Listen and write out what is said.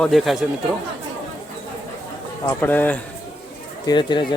દેખાય છે મિત્રો. આપણે ધીરે ધીરે.